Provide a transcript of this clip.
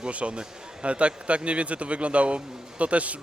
Ogłoszony. Ale tak mniej więcej to wyglądało. To też.